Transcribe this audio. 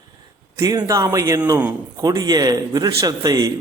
தீண்டாமை என்னும் கொடிய விருட்சத்தை.